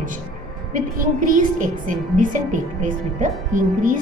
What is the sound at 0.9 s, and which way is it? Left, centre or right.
Speech, right.